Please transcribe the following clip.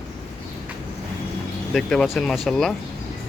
দেখতে পাচ্ছেন মাশাআল্লাহ।